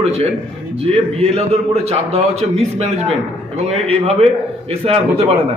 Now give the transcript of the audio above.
করেছেন যে বিএলওদের উপরে চাপ দেওয়া হচ্ছে, মিসম্যানেজমেন্ট, এবং এইভাবে এসআইআর হতে পারে না।